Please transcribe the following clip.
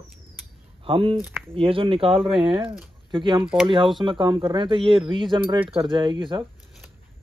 हम ये जो निकाल रहे हैं, क्योंकि हम पॉली हाउस में काम कर रहे हैं, तो ये रीजनरेट कर जाएगी सब।